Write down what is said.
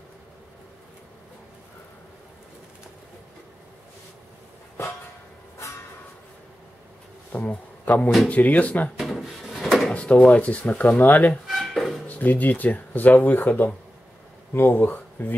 Поэтому, кому интересно, оставайтесь на канале, следите за выходом новых видео.